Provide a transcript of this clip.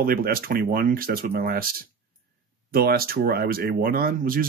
Labeled S21 because that's what the last tour I was A1 on was using.